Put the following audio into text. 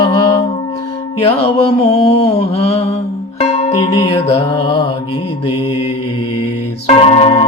ಯಾವ ಮೋಹ ತಿಳಿಯದಾಗಿದೆ.